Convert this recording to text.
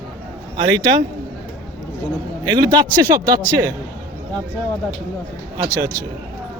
আর এইটা, এগুলি দাঁতছে, সব দাঁতছে। আচ্ছা আচ্ছা।